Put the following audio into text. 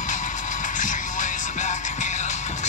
Freeways are back again.